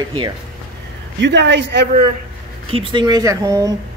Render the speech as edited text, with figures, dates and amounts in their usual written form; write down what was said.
Here. You guys ever keep stingrays at home?